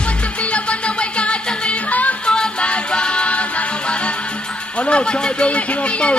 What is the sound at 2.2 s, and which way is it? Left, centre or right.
Music, centre.